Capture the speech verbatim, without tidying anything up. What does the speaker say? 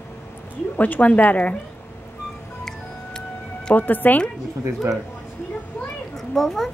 Which one better? Both the same? Which one tastes better? Both of